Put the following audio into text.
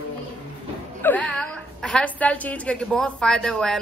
Well, hair style change करके बहुत फायदा हुआ है।